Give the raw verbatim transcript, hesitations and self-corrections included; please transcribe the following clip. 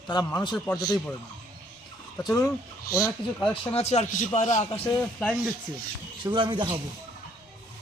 তারা মানুষের পর্যাতেই পড়ে না। তা চলুন, ওনার কিছু কালেকশন আছে আর কিছু পায়রা আকাশে ফ্লাইং দিচ্ছে, সেগুলো আমি দেখাবো।